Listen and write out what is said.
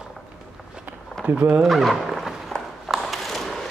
Tuyệt vời.